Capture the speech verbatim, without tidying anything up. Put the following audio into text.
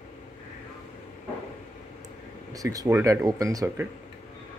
six volt at open circuit.